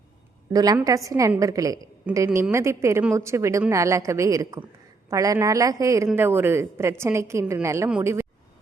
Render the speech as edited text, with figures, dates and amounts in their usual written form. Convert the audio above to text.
துலாம் ராசி நண்பர்களே, இன்று நிம்மதி பெருமூச்சு விடும் நாளாகவே இருக்கும். பல நாளாக இருந்த ஒரு பிரச்சனைக்கு இன்று நல்ல முடிவு.